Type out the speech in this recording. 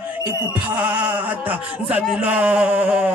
i ku phata ndza mi.